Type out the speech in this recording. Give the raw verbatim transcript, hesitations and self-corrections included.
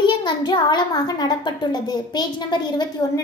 புளியங்கன்று ஆழமாக நடப்பட்டுள்ளது. Page number இருபத்தி ஒன்று.